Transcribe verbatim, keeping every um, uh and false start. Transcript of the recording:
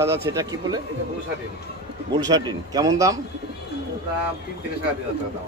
যাচ্ছে এটা কি বলে? বুলসাটিন। কেমন দাম? দাম তিন থেকে সাড়ে তিন হাজার টাকা দাম।